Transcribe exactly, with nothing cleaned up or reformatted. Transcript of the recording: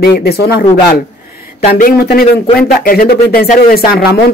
De, de zona rural. También hemos tenido en cuenta el centro penitenciario de San Ramón.